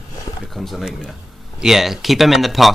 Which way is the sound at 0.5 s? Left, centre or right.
Centre.